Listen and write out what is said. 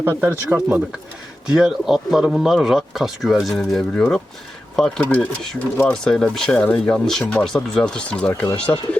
Sepetleri çıkartmadık. Diğer atları bunlar rakkas güvercini diye biliyorum. Farklı bir varsa ile bir şey, yani yanlışım varsa düzeltirsiniz arkadaşlar.